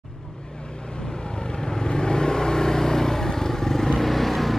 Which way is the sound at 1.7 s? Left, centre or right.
Centre.